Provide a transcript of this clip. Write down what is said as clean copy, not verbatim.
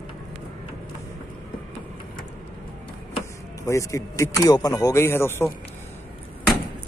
तो भाई इसकी डिक्की ओपन हो गई है दोस्तों।